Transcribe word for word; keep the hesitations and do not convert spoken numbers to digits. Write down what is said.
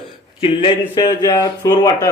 किल्ल्यांच्या ज्या चोरवाटा.